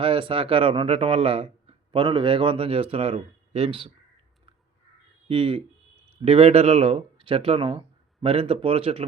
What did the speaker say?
సహాయ సహకారాలు ఉండటం వల్ల పనులు వేగవంతం చేస్తున్నారు ఎయిమ్స్. ఈ డివైడర్లలో చెట్లను మరింత పూల చెట్లు.